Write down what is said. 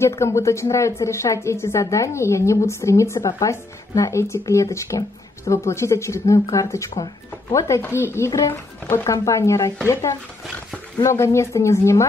Деткам будет очень нравиться решать эти задания, и они будут стремиться попасть на эти клеточки, чтобы получить очередную карточку. Вот такие игры от компании «Ракета». Много места не занимают.